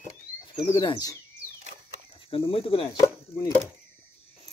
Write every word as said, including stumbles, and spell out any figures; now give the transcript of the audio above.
Tá ficando grande. Tá ficando muito grande, muito bonita.